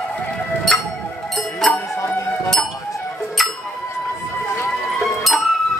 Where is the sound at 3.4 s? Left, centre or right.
Centre.